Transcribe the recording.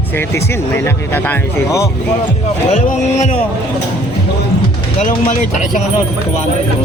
Citizen, may nakita tayo citizen dito. Dalawang ano, dalawang maliit, tsaka isang ano, 200.